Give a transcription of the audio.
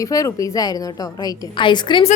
5 rupees ആയിരുന്നു കേട്ടോ rate. Ice creams.